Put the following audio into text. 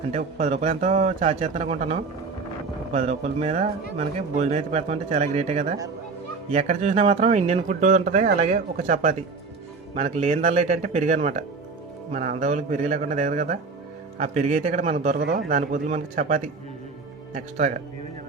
అంటే ఒక 10 రూపాయలు ఎంతో ఛార్జ్ చేస్తారు అనుకుంటాను. 10 రూపాయల మీద మనకి భోజనం అయితే పెడతామంటే చాలా గ్రేటే కదా. ఎక్కడ చూసినా మాత్రం ఇండియన్ ఫుడ్ ఉంటుంది. అలాగే ఒక చపాతి. మనకి లేనిదల్లా ఏంటంటే పెరుగు అనమాట. మన ఆంధ్ర వాళ్ళకి పెరుగు లేకుండా దిగదు కదా. ఆ పెరుగు అయితే ఇక్కడ మనకు దొరకదు. దాని బదులు మనకి చపాతి ఎక్స్ట్రాగా.